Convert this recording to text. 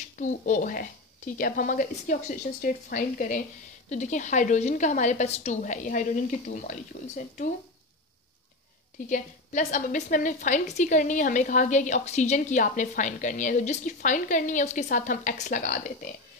H2O है, ठीक है। अब हम अगर इसकी oxidation state find करें तो देखिए हाइड्रोजन का हमारे पास 2 है, ये हाइड्रोजन के 2 मॉलिक्यूल्स हैं, 2, ठीक है। प्लस अब इसमें हमने फाइंड किसकी करनी है, हमें कहा गया कि ऑक्सीजन की आपने फाइंड करनी है, तो जिसकी फाइंड करनी है उसके साथ हम एक्स लगा देते हैं।